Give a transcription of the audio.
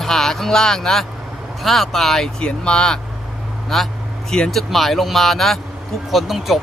หาข้างล่างนะ ถ้าตายเขียนมานะ เขียนจดหมายลงมานะ ทุกคนต้องจบ